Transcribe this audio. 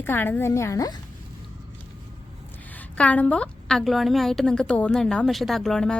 കാണുന്നത് തന്നെയാണ്. കാണുമ്പോൾ അഗ്ലോണിമ ആയിട്ട് നിങ്ങൾക്ക് തോന്നുന്നുണ്ടാവും, പക്ഷേ ഇത് അഗ്ലോണിമ.